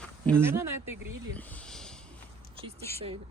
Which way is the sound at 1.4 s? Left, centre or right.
Centre.